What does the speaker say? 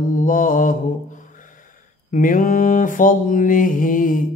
അല്ലാഹു മിൻ ഫദ്ലിഹി.